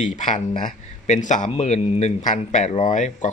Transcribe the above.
4,000 นะ เป็น 31,800 กว่า